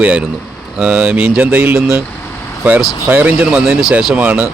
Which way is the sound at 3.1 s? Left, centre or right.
Right.